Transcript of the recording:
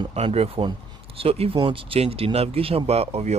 Android phone. So if you want to change the navigation bar of your